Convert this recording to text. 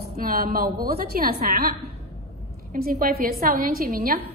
Màu gỗ rất chi là sáng ạ. Em xin quay phía sau nha anh chị mình nhé.